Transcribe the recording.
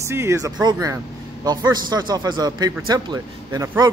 is a program. Well, first it starts off as a paper template, then a program.